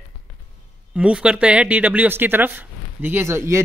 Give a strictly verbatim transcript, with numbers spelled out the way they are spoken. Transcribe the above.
Move करते हैं D W F की तरफ। देखिए सर, ये।